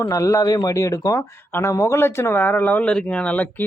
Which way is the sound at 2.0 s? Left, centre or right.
Left.